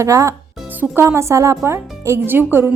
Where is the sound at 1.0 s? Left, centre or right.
Right.